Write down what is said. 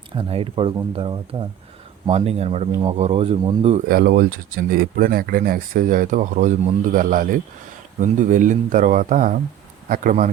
ఆ నైట్ పడుకున్న తర్వాత మార్నింగ్ అనమాట. మేము ఒక రోజు ముందు వెళ్ళవలసి వచ్చింది. ఎప్పుడైనా ఎక్కడైనా ఎక్సర్సైజ్ అయితే ఒక రోజు ముందు వెళ్ళాలి. ముందు వెళ్ళిన తర్వాత అక్కడ మనకి.